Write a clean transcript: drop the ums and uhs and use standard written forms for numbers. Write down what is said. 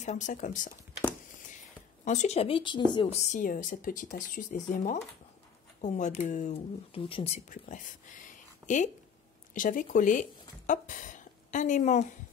Ferme ça comme ça. Ensuite, j'avais utilisé aussi cette petite astuce des aimants au mois d'août, je ne sais plus, bref. Et j'avais collé, hop, un aimant.